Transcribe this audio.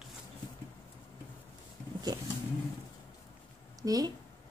Okey. Ni.